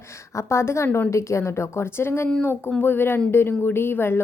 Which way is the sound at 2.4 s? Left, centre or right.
Left.